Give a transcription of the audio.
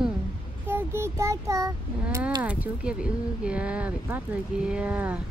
À, chú kia bị hư kìa, bị bắt rồi kìa.